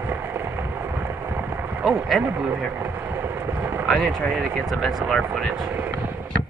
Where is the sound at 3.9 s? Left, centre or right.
Centre.